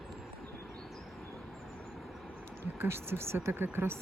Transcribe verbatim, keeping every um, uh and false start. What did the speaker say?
Яка ж це все таке краса.